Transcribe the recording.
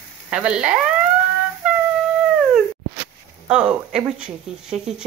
Have a look. Oh, ek moet checkie, checkie.